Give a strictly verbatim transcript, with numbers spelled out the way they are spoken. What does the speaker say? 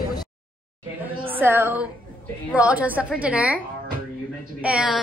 So we're all dressed up for dinner, and.